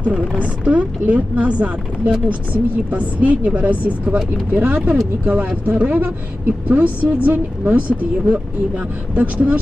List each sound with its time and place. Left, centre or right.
0.0 s a woman's voice: right